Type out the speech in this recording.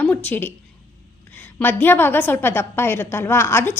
ಮುಚ್ಚಿಡಿ. ಮಧ್ಯಭಾಗ ಸ್ವಲ್ಪ ದಪ್ಪ ಇರುತ್ತಲ್ವ, ಅದು.